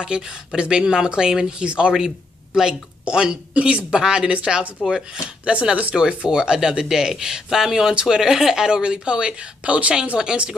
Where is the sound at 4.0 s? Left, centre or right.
Centre.